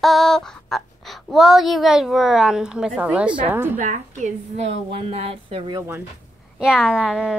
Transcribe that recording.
Oh, well, you guys were with Alyssa. I think the back-to-back is the one that's the real one. Yeah, that